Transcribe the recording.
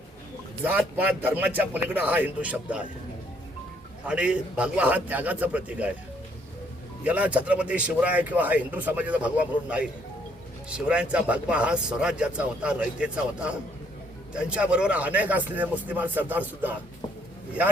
जात पात धर्माच्या पलीकडे हा हिंदू शब्द आहे आणि भगवा हा त्यागाचं प्रतीक आहे. याला छत्रपती शिवराय किंवा हा हिंदू समाजाचा भगवा म्हणून नाही. शिवरायांचा भगवा हा स्वराज्याचा होता, रयतेचा होता. त्यांच्याबरोबर अनेक असलेले मुस्लिम सरदार सुद्धा या.